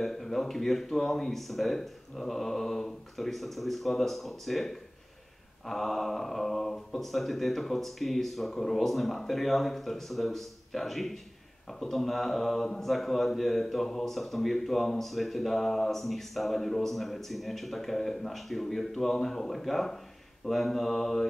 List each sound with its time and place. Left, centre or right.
0.0 s speech: centre